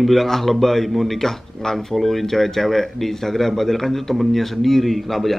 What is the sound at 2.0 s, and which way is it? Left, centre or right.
Speech, centre.